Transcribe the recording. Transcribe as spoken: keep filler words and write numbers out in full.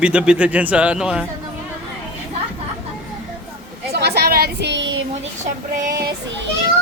Bida-bida dyan sa ano ah. So kasama natin si Monique syempre, si